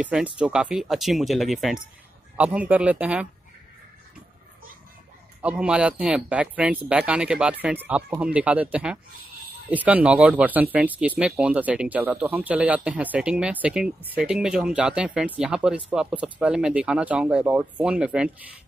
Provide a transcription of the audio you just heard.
Friends, जो काफ़ी अच्छी मुझे लगी फ्रेंड्स। अब हम कर लेते हैं, अब हम आ जाते हैं back friends. Back आने के बाद फ्रेंड्स आपको हम दिखा देते हैं इसका knockout version friends कि इसमें कौन सा सेटिंग चल रहा है। तो हम चले जाते हैं सेटिंग में। सेटिंग में जो हम जाते हैं फ्रेंड्स, यहाँ पर इसको आपको सबसे पहले मैं दिखाना चाहूँगा अबाउट फ़ोन में फ्रेंड्स।